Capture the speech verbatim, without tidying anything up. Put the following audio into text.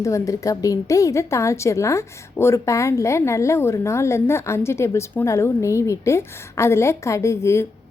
வந்திருக்கு அப்படின்ட்டு இதை தாளிச்சிடலாம். ஒரு பேனில் நல்ல ஒரு நாலுலேருந்து அஞ்சு டேபிள் ஸ்பூன் அளவு நெய் விட்டு அதில் கடுகு.